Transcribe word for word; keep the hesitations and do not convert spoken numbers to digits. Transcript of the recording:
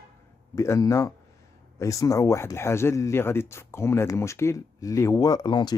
بان يصنعوا واحد الحاجة اللي غادي تفكهم من هذا المشكل اللي هو l'anti.